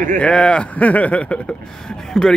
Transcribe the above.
Yeah. You better